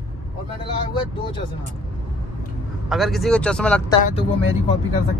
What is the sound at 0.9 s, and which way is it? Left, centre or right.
Speech, centre.